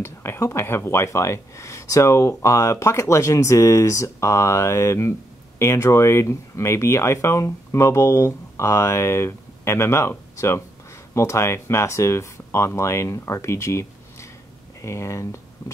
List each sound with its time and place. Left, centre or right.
0.0 s speech: left